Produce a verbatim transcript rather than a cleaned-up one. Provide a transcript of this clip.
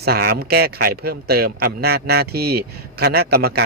สาม แก้ไขเพิ่มเติมอำนาจหน้าที่คณะกรรมการ